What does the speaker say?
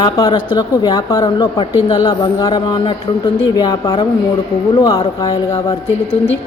వ్యాపారస్తులకు వ్యాపారంలో పట్టిందల్లా బంగారం అన్నట్లుంటుంది. వ్యాపారం మూడు పువ్వులు ఆరు కాయలుగా వర్ధిల్లుతుంది.